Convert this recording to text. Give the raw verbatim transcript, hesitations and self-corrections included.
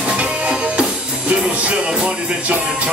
Little Silla, Party Bitch on the